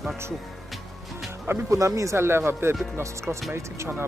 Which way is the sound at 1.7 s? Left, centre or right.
Right.